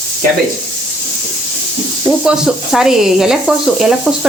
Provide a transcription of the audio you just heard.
Cabbage. ಹೂಕೋಸು, ಸಾರಿ, ಎಲೆಕೋಸು. ಎಲೆಕೋಸು.